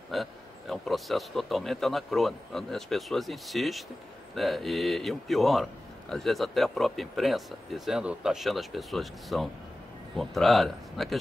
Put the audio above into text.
Né? É um processo totalmente anacrônico. As pessoas insistem, né? E um pior, às vezes até a própria imprensa, dizendo, taxando as pessoas que são contrárias. Não é